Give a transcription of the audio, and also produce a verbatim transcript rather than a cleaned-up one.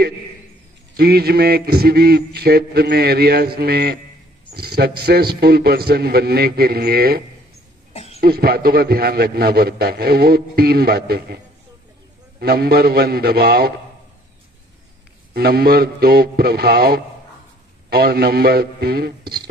चीज में, किसी भी क्षेत्र में, एरियाज में सक्सेसफुल पर्सन बनने के लिए कुछ बातों का ध्यान रखना पड़ता है। वो तीन बातें हैं। नंबर वन दबाव, नंबर दो प्रभाव और नंबर तीन।